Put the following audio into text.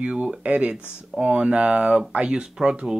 Few edits on I use Pro Tools.